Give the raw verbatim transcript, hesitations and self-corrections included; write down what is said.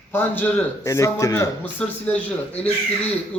Pancarı, Elektriği. samanı, mısır silajı, elektriği,